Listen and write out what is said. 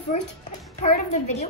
First part of the video.